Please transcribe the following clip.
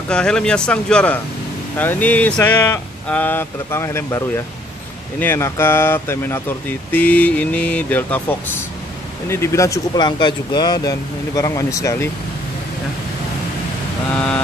Ke helmnya sang juara. Kali ini saya kedatangan helm baru ya. Ini NHK Terminator TT, ini Delta Fox. Ini dibilang cukup langka juga dan ini barang manis sekali ya.